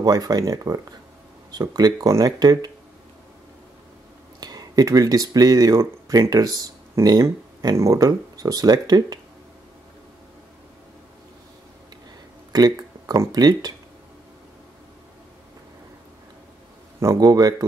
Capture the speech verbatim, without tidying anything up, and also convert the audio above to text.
Wi-Fi network. So click connected. It will display your printer's name and model. So select it. Click complete. Now go back to